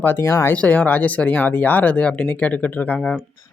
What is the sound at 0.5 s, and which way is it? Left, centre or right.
Speech, left.